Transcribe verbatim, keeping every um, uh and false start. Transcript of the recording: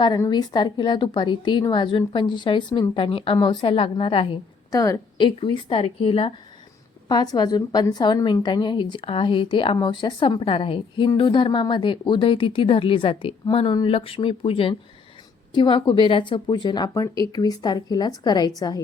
कारण वीस तारखेला दुपारी तीन वाजून पंचेचाळीस मिनिटांनी अमावस्या लागणार आहे, तर एकवीस तारखेला पाच वाजून पंचावन्न मिनिटांनी आहे ते अमावस्या संपणार आहे. हिंदू धर्मामध्ये उदयतिथी धरली जाते, म्हणून लक्ष्मीपूजन किंवा कुबेराचं पूजन आपण एकवीस तारखेलाच करायचं आहे.